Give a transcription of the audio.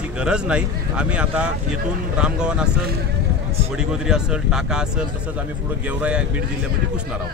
गरज नाही. आम्ही आता इथून रामगव्हाण असेल, वडीगोद्री असेल, टाका असेल, तसंच आम्ही पुढे गेवराई बीड जिल्ह्यामध्ये घुसणार आहोत.